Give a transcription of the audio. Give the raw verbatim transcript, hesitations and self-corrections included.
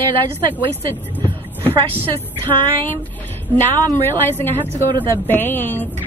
I just like wasted precious time. Now I'm realizing I have to go to the bank.